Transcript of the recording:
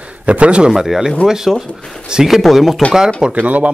Es por eso que en materiales gruesos sí que podemos tocar porque no lo vamos.